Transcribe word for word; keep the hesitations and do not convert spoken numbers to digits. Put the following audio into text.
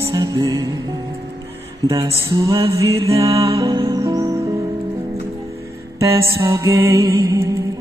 Saber da sua vida. Peço a alguém.